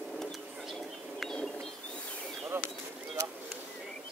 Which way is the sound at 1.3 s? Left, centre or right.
Centre.